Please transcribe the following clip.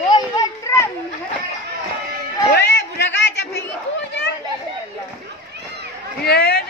Weh, budak aja pengikutnya. Iya.